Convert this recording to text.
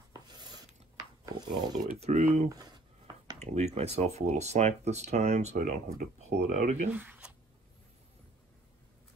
Pull it all the way through. I'll leave myself a little slack this time so I don't have to pull it out again.